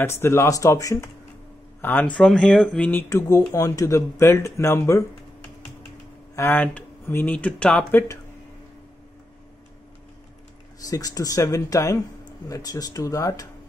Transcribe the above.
That's the last option. And from here we need to go on to the build number and we need to tap it 6 to 7 times. Let's just do that.